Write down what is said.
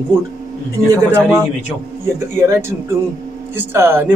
Good. In ya ga dama Kafa tarihi mai kyau. Ya writing ɗin.